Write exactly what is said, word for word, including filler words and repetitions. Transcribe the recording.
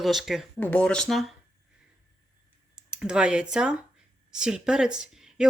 Ложки борошна, два яйця, сіль, перець і